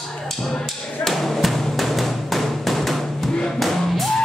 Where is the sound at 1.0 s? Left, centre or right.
Centre.